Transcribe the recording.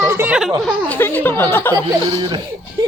Yürü yürü yürü.